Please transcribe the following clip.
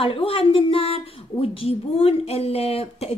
طلعوها من النار وتجيبون.